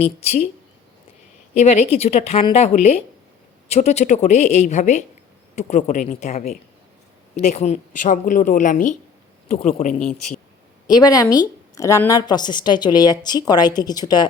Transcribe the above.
নিচ্ছি। এবারে কিছুটা ঠান্ডা হলে ছোট ছোট করে এইভাবে টুকরো করে নিতে হবে। দেখুন, সবগুলো রোল আমি টুকরো করে নিয়েছি। এবারে আমি রান্নার প্রসেসটায় চলে যাচ্ছি। কড়াইতে কিছুটা